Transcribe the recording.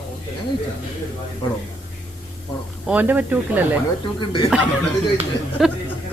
ഞാൻ കഴിച്ചാ? വേണോ? വേണോ? ഓന്റെ പറ്റൂക്കില്ലല്ലേ? ഓന് പറ്റൂക്കുണ്ട്. അതുകൊണ്ടല്ലേ ചോദിച്ചേ.